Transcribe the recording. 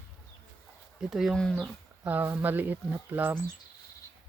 Ito yung maliit na plum.